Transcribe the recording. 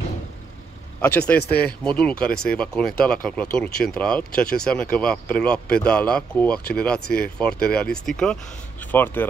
Acesta este modulul care se va conecta la calculatorul central, ceea ce înseamnă că va prelua pedala cu o accelerație foarte realistică și foarte